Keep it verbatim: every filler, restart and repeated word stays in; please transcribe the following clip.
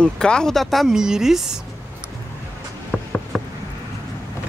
Um carro da Tamires.